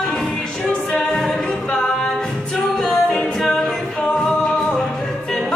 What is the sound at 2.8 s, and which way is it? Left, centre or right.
Music, centre.